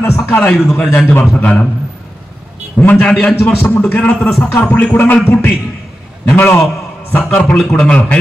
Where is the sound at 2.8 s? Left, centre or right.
Left.